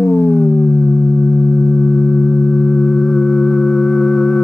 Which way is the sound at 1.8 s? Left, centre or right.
Centre.